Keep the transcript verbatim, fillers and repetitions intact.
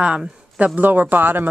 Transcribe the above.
Um, the lower bottom.